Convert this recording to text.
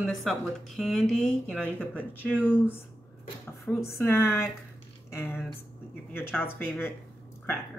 This up with candy. You know, you could put juice, a fruit snack, and your child's favorite cracker.